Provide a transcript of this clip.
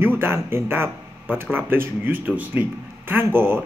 Kneel down in that particular place you used to sleep. Thank God.